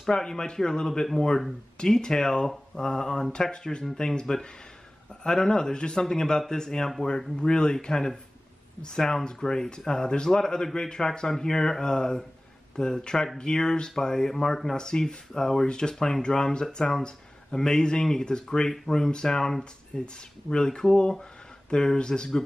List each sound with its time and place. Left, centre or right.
0.1 s speech: left
7.3 s speech: left
14.8 s speech: left